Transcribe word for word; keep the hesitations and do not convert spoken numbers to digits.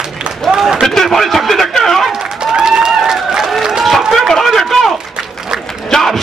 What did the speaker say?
इतनी बड़ी शक्ति देखते हैं हम, सबसे बड़ा देखो। जब।